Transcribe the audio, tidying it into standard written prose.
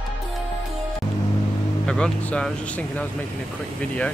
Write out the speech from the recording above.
Everyone, so I was just thinking I was making a quick video.